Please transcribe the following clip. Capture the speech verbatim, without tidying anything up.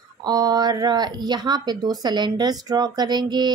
और यहाँ पे दो सिलेंडर्स ड्रॉ करेंगे।